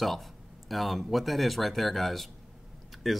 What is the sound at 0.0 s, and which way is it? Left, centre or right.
Speech, centre.